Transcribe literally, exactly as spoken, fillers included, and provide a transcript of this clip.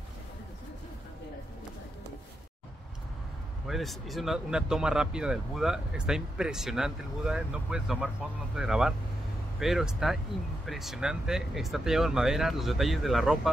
Bueno, hice una, una toma rápida del Buda. Está impresionante el Buda. No puedes tomar fotos, no puedes grabar, pero está impresionante. Está tallado en madera, los detalles de la ropa.